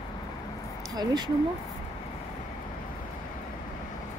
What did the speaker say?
Hei ech nochmol.